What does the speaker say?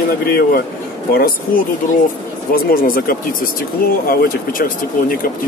Нагрева, по расходу дров. Возможно, закоптится стекло, а в этих печах стекло не коптится.